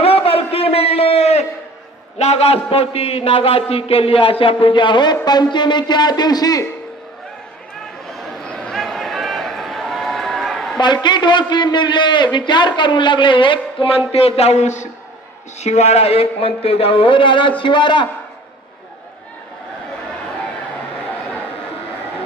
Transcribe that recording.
बलकी मिळले नागासभोवती नागाची केली अशा पूजा हो पंचमीच्या दिवशी. बलकी ढोलकी मिळले, विचार करू लागले, एक म्हणते जाऊ शिवारा, एक म्हणते जाऊ हो राणा शिवारा.